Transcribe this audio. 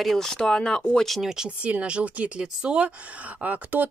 Что она очень-очень сильно желтит лицо. Кто